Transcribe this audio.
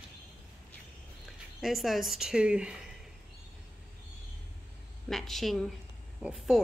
There's those two matching, or four